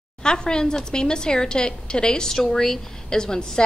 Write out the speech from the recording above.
Hi friends, it's me, Miss Heretic. Today's story is When